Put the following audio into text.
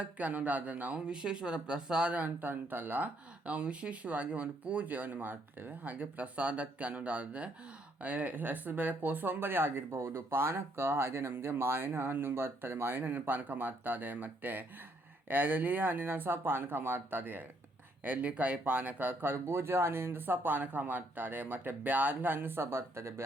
ಅನ್ನೋದಾದರೆ ನಾವು ವಿಶೇಷವಾದ ಪ್ರಸಾದ ಅಂತಲ್ಲ, ನಾವು ವಿಶೇಷವಾಗಿ ಒಂದು ಪೂಜೆಯನ್ನು ಮಾಡ್ತೇವೆ. ಹಾಗೆ ಪ್ರಸಾದಕ್ಕೆ ಅನ್ನೋದಾದರೆ ಹೆಸರುಬೇಳೆ ಕೋಸಂಬರಿ ಆಗಿರಬಹುದು, ಪಾನಕ, ಹಾಗೆ ನಮಗೆ ಮಾವಿನ ಹಣ್ಣು ಬರ್ತದೆ, ಮಾವಿನ ಹಣ್ಣಿನ ಪಾನಕ ಮಾಡ್ತಾರೆ. ಮತ್ತು ಎಳನೀರು ಹಣ್ಣಿನ ಸಹ ಪಾನಕ ಮಾಡ್ತಾರೆ, ಎಳ್ಳಿಕಾಯಿ ಪಾನಕ, ಕರ್ಬೂಜ ಹಣ್ಣಿನಿಂದ ಸಹ ಪಾನಕ ಮಾಡ್ತಾರೆ. ಮತ್ತು ಬ್ಯಾರ್ಲ ಹಣ್ಣು ಸಹ ಬರ್ತದೆ.